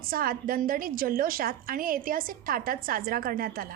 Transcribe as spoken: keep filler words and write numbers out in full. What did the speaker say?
उत्साहात, दणदणीत जल्लोषात आणि ऐतिहासिक थाटात साजरा करण्यात आला.